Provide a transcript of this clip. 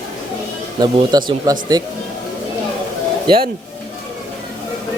Nabutas yung plastic. Yan.